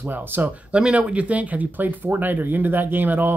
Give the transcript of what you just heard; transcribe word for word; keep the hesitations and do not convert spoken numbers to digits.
well. So let me know what you think. Have you played Fortnite? Are you into that game at all?